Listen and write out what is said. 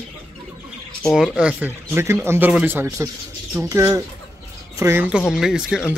और ऐसे, लेकिन अंदर वाली साइड से, क्योंकि फ्रेम तो हमने इसके अंदर।